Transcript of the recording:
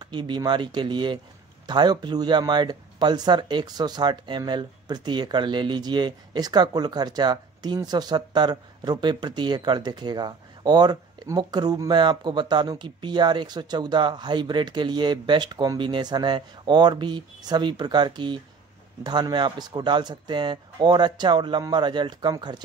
की बीमारी के लिए थायोफ्लूजामाइड पल्सर 160 ml प्रति एकड़ ले लीजिए। इसका कुल खर्चा 370 रुपये प्रति एकड़ दिखेगा। और मुख्य रूप में आपको बता दूं कि PR 114 hybrid के लिए बेस्ट कॉम्बिनेशन है और भी सभी प्रकार की धान में आप इसको डाल सकते हैं और अच्छा और लंबा रिजल्ट कम खर्चे।